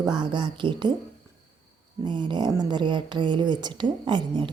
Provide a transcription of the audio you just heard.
ഭാഗമാക്കിയിട്ട് നേരെ എന്താ പറയുക, ട്രേയിൽ വെച്ചിട്ട് അരിഞ്ഞെടുക്കുക.